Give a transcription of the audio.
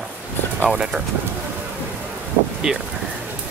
啊，我在这儿，here。